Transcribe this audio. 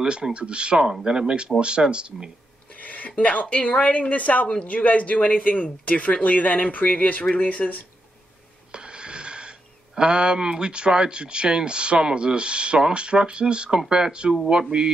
Listening to the song, then it makes more sense to me. Now, in writing this album, did you guys do anything differently than in previous releases? We tried to change some of the song structures compared to what we